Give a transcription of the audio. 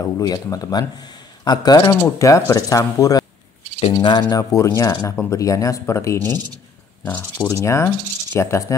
Dahulu ya teman-teman, agar mudah bercampur dengan purnya. Nah, pemberiannya seperti ini. Nah, purnya di atasnya.